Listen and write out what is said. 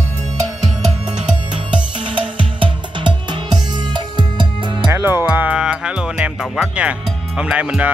Hello, hello anh em toàn quốc nha. Hôm nay mình